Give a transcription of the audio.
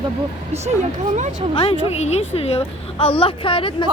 Bu bir şey yakalamaya çalışıyor. Aynen, çok ilginç duruyor. Allah kahretmesin.